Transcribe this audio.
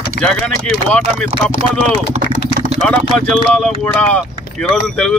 జగన్కి ఓటమి తప్పదు. కడప జిల్లాలో కూడా ఈరోజు తెలుగు.